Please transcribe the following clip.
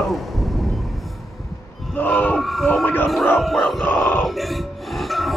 No! Oh my god, we're out, no!